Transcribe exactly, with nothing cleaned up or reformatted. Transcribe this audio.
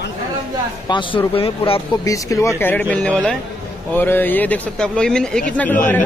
पाँच सौ रुपये में पूरा आपको बीस किलो का कैरेट मिलने वाला है। और ये देख सकते हैं आप लोग, ये मीन- ये कितना किलो का?